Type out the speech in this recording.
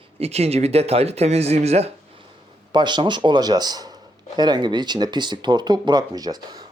İkinci bir detaylı temizliğimize başlamış olacağız. Herhangi bir içinde pislik tortu bırakmayacağız.